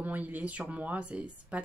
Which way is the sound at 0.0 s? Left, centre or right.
Right.